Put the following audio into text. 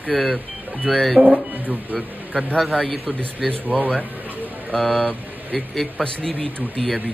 जो है जो कंधा था ये तो डिस्प्लेस हुआ हुआ है, एक पसली भी टूटी है अभी।